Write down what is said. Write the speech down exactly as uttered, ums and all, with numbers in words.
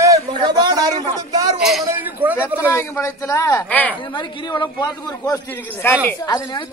பகவான் அருள் கொடுத்தார், உன் மனைவிக்கு குழந்தை பிறந்தது. பெத்தநாயகம்பாளையத்துல இது மாதிரி கிரிவலம் போறதுக்கு ஒரு கோஷ்டி இருக்குது. சரி. அது நினைச்சு.